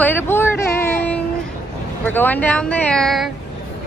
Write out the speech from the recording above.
Way to boarding. We're going down there.